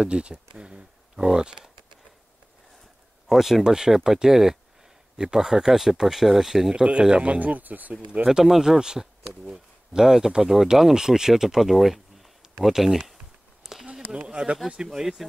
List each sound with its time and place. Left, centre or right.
0.0 s speech: right
3.3 s speech: centre
3.6 s speech: centre
6.7 s speech: right
8.3 s speech: centre
13.6 s a sound: centre
14.1 s speech: right
14.9 s speech: centre